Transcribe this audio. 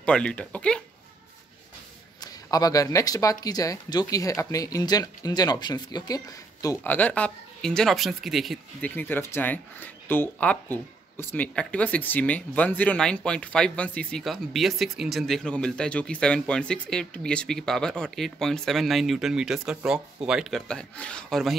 पर litre. Okay, अब अगर नेक्स्ट बात की जाए जो कि है अपने इंजन ऑप्शंस की। ओके, तो अगर आप इंजन ऑप्शंस की देखने की तरफ जाएँ तो आपको उसमें एक्टिवा 6G में 109.51 cc का BS6 engine देखने को मिलता है, जो कि 7.68 bhp की पावर और 8.79 न्यूटन मीटर्स का टॉर्क प्रोवाइड करता है। और वहीं